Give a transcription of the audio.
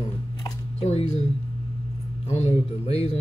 For some reason, I don't know if the Lay's.